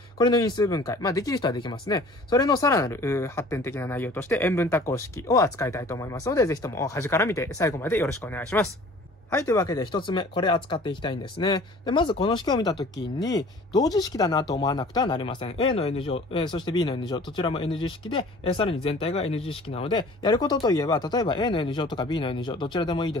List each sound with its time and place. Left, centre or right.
0.2 s speech: centre